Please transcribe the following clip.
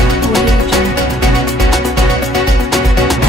Audio Jungle.